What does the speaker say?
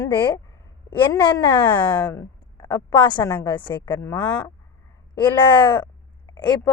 வந்து என்னென்ன பாசனங்கள் சேர்க்கணுமா, இல்லை இப்போ.